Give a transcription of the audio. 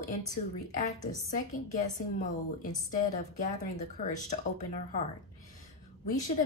Into reactive second-guessing mode instead of gathering the courage to open our heart. We should